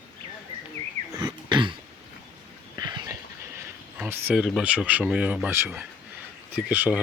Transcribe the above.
Ось цей рибачок, що ми його бачили. Тільки що.